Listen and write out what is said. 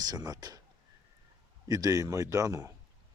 Над ідеєю Майдану.